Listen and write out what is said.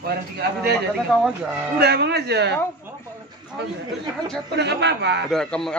Orang tiga, aku dia aja. Makanya kau aja. Udah, abang aja. Kau yang punya hajatan. Udah nggak apa-apa. Udah, kamu.